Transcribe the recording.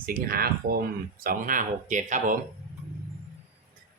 สิงหาคม 2567 ครับผม